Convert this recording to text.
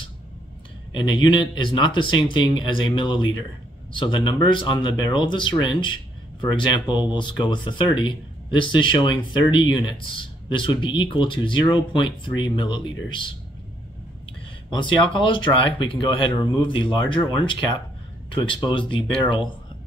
And a unit is not the same thing as a milliliter. So the numbers on the barrel of the syringe, for example, we'll go with the 30, this is showing 30 units. This would be equal to 0.3 milliliters. Once the alcohol is dry, we can go ahead and remove the larger orange cap to expose the barrel.